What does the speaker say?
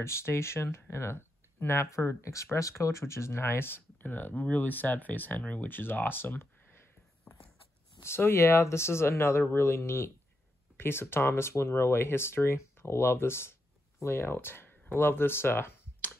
Station and a Knapford Express coach, which is nice, and a really sad face Henry, which is awesome. So yeah, this is another really neat piece of Thomas Wooden Railway history. I love this layout. I love this.